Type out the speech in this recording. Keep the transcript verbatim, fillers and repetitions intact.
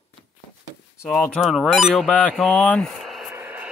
So I'll turn the radio back on.